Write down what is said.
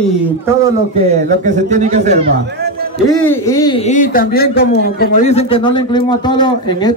Y todo lo que se tiene que hacer, va. Y también como dicen que no le incluimos a todo en este.